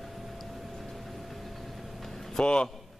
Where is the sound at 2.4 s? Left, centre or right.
Left.